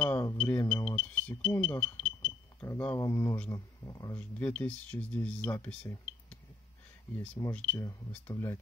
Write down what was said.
Время вот в секундах, когда вам нужно. Аж 2000 здесь записей есть, можете выставлять.